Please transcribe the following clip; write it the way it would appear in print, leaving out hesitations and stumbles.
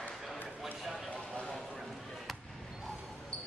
One shot.